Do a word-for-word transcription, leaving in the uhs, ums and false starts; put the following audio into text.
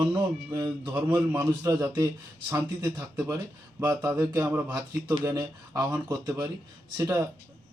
অন্য ধর্মের মানুষরা যাতে শান্তিতে থাকতে পারে বা তাদেরকে আমরা ভ্রাতৃত্ব জ্ঞানে আহ্বান করতে পারি, সেটা।